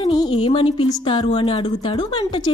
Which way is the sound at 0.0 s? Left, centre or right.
Left.